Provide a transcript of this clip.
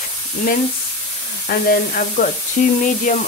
Mince, and then I've got two medium